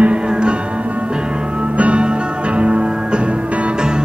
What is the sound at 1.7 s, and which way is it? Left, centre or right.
Music, right.